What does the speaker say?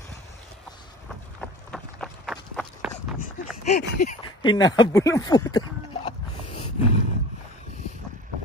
Hinabol ang puta.